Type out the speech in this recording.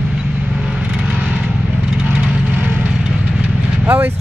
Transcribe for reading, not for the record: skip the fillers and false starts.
Always.